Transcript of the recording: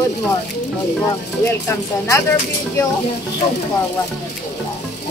Good morning. Good morning. Welcome to another video. Forward.